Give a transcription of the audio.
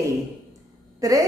3.